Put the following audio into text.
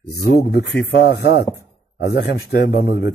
זוג בכפיפה אחת. אז איך הם שתיהם בנו את בית